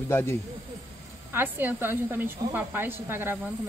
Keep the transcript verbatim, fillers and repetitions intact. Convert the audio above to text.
Novidade aí. Assim, eu tô juntamente com o papai, a gente tá gravando, como